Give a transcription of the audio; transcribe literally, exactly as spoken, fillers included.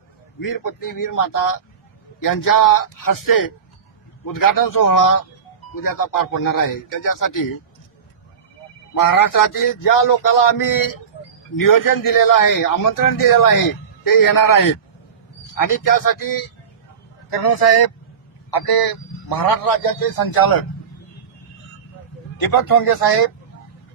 वीरपत्नी वीरमाता यांच्या हस्ते उद्घाटन सोहळा उद्याचा पार पडणार आहे. त्याच्यासाठी महाराष्ट्रातील ज्या लोकांना आम्ही नियोजन दिलेलं आहे, आमंत्रण दिलेलं आहे, ते येणार आहेत. आणि त्यासाठी कर्नल साहेब, आपले महाराष्ट्र राज्याचे संचालक दीपक ठोंगे साहेब.